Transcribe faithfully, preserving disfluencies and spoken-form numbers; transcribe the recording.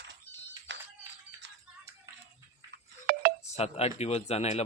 सात आठ दिवस जाणायला.